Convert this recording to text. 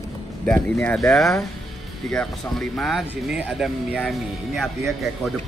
Dan ini ada 305, di sini ada Miami. Ini artinya kayak kode.